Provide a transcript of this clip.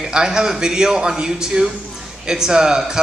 I have a video on YouTube. It's a